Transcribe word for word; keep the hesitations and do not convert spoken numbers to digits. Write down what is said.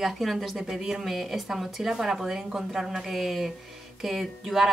Antes de pedirme esta mochila para poder encontrar una que, que llevara.